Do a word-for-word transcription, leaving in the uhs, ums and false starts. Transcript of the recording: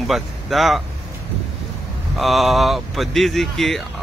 ګنبد دا په دې ځای کې.